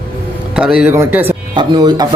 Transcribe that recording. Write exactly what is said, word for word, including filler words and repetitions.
তার এরকম একটা আপনি ওই আপনার।